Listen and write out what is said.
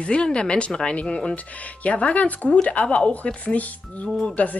Die Seelen der Menschen reinigen und ja, war ganz gut, aber auch jetzt nicht so, dass